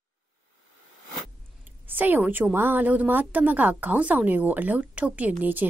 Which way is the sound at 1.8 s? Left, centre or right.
Right.